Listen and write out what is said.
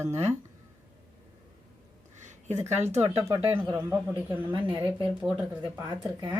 இது கழுத்து ஒட்டை போட்டால் எனக்கு ரொம்ப பிடிக்கும். இந்த மாதிரி நிறைய பேர் போட்டிருக்கிறத பார்த்துருக்கேன்.